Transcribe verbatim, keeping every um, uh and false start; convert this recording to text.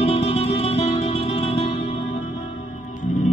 (no speech)